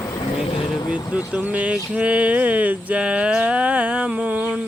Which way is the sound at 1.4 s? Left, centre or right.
Right.